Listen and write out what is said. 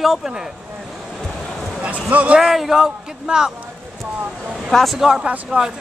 Open it. There you go. Get them out. Pass the guard, pass the guard.